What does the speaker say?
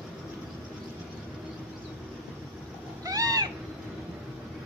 (no speech)